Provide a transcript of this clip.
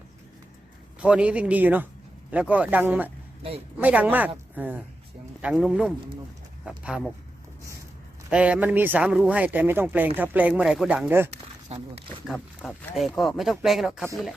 ท่อนี้วิ่งดีอยู่เนาะแล้วก็ดัง ไม่ดังมาก เสียง ดังนุ่มๆครับพาหมก แต่มันมีสามรูให้แต่ไม่ต้องแปลงถ้าแปลงเมื่อไหร่ก็ดังเด้อ สามรู ครับครับแต่ก็ไม่ต้องแปลงหรอกครับนี่แหละ